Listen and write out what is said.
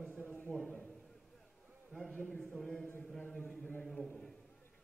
Мастера спорта. Также представляет Центральный федеральный округ.